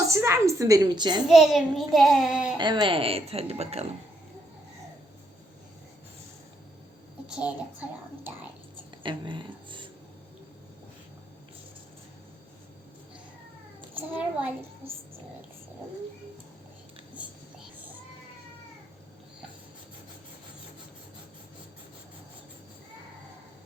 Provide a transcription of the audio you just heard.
Çizer misin benim için? Çizerim yine. Evet, hadi bakalım. İki ele kalem daire. Evet. Bu sefer muhalif çizmek istiyorum. İşte.